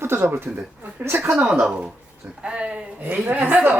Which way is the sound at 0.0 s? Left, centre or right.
Right.